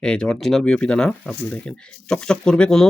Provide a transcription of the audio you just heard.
এই যে original BOP দানা, আপনি দেখেন চকচক করবে, কোনো।